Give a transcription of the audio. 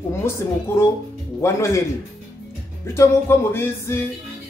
Umunsi mukuru wa Noheli. Bityo nk'uko mubizi.